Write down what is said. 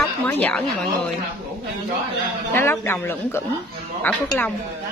Lóc mới dở nha mọi người. Cá lóc đồng Lũng Cửng ở Phước Long.